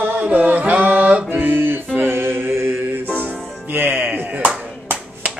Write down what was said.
A happy face. Yeah.